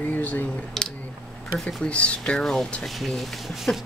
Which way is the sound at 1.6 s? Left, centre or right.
Centre.